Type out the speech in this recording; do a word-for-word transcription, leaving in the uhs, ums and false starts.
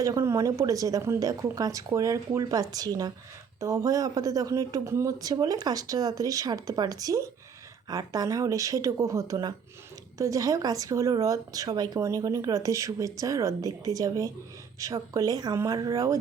যখন মনে পড়েছে তখন দেখো কাজ করে আর কুল পাচ্ছি না। তো অভয় আপাতত এখন একটু ঘুমোচ্ছে বলে কাজটা তাড়াতাড়ি সারতে পারছি, আর তা না হলে সেটুকু হতো না। তো যাই হোক, আজকে হলো রথ, সবাইকে অনেক অনেক রথের শুভেচ্ছা। রথ দেখতে যাবে সকলে, আমাররাও।